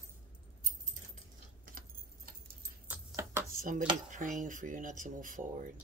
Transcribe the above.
Somebody's praying for you not to move forward.